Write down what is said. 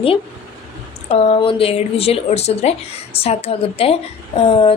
ಒಂದು 2 ವಿಷಲ್ ಹೊಡ್ಸಿದ್ರೆ ಸಾಕಾಗುತ್ತೆ.